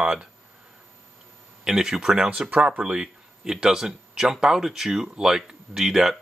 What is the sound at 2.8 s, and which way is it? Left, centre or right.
Speech, centre.